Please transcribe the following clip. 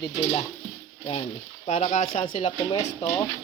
Nila. Yan. Para kahit saan sila pumwesto,